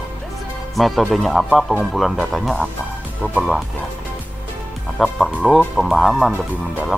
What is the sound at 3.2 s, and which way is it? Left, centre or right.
Speech, left.